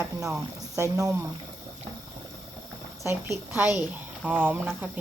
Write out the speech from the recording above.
พี่น้องใส่นม ใส่พริกไทยหอมนะคะพี่